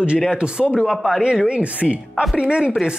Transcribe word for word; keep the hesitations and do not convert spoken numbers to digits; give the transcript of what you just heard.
Direto sobre o aparelho em si. A primeira impressão